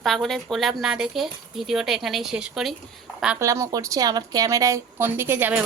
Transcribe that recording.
পাগলের প্রলাপ না দেখে ভিডিওটা এখানেই শেষ করি। পাগলামো করছে, আমার ক্যামেরায় কোন দিকে যাবে।